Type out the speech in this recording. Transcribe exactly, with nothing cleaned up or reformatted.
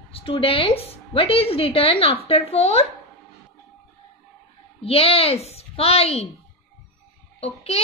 Students, what is written after four? Yes, five. Okay.